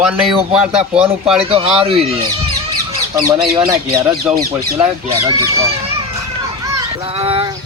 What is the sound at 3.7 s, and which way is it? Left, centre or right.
Speech, centre.